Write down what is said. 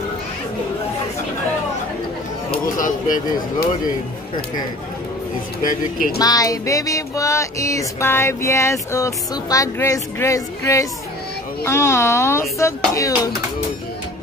Augusta's birthday is loading. His birthday cake. My baby boy is 5 years old. Super Grace, Grace, Grace. Oh, so cute. Loading.